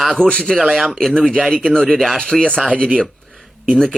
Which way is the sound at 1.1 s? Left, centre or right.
Left.